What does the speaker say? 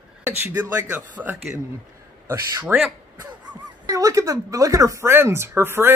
She did like a fucking shrimp. Look at her friends. Her friends.